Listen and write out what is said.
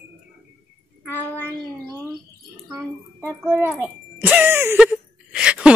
అవన్నీ అంత కురవే.